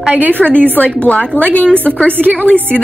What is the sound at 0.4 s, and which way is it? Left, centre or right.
Speech, left.